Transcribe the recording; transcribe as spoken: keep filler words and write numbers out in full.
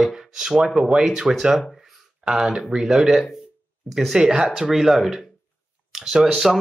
Swipe away Twitter and reload it, you can see it had to reload. So at some